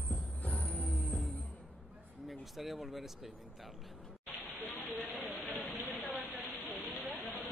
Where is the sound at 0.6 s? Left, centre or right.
Left.